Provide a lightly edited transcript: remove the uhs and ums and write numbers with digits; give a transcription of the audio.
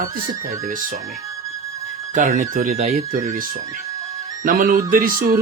ಪ್ರಾರ್ಥಿಸುತ್ತಾ ಇದ್ದೇವೆ ಸ್ವಾಮಿ. ಕರುಣೆ ತೋರಿ, ದಯೆ ತೋರಿರಿ ಸ್ವಾಮಿ. ನಮ್ಮನ್ನು ಉದ್ಧರಿಸುವವರು.